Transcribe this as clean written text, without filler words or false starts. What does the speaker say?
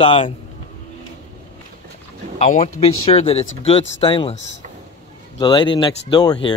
Side. I want to be sure that it's good stainless. The lady next door here.